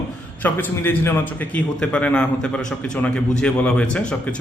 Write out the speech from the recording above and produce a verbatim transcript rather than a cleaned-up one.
সবকিছু মিলিয়ে ঝিলিয়ে ওনার চোখে কি হতে পারে না হতে পারে সবকিছু ওনাকে বুঝিয়ে বলা হয়েছে, সবকিছু।